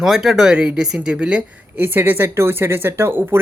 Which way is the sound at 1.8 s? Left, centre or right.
Right.